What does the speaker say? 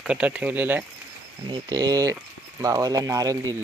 कटा ठेवलेला आहे आणि ते बाबाला नारळ दिले.